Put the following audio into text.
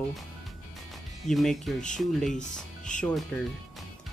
You make your shoelace shorter.